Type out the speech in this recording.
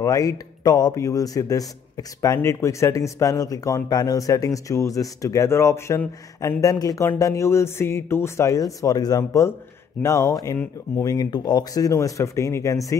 Right top, you will see this expanded quick settings panel. Click on panel settings, choose this together option, and then click on done. You will see two styles. For example, now in moving into OxygenOS 15, you can see.